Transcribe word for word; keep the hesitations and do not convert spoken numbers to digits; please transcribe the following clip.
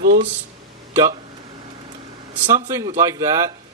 Devils, du- something like that.